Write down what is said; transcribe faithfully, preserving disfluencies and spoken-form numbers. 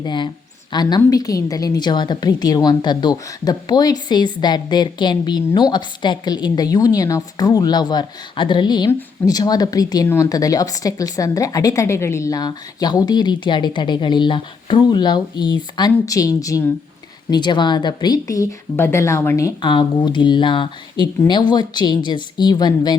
ಇದೆ. ಆ ನಂಬಿಕೆಯಿಂದಲೇ ನಿಜವಾದ ಪ್ರೀತಿ ಇರುವಂಥದ್ದು. The poet says that there can be no obstacle in the union of true lover. ಅದರಲ್ಲಿ ನಿಜವಾದ ಪ್ರೀತಿ ಎನ್ನುವಂಥದ್ದಲ್ಲಿ ಅಬ್ಸ್ಟ್ಯಾಕಲ್ಸ್ ಅಂದರೆ ಅಡೆತಡೆಗಳಿಲ್ಲ, ಯಾವುದೇ ರೀತಿಯ ಅಡೆತಡೆಗಳಿಲ್ಲ. True love is unchanging. ನಿಜವಾದ ಪ್ರೀತಿ ಬದಲಾವಣೆ ಆಗುವುದಿಲ್ಲ. It never changes even when.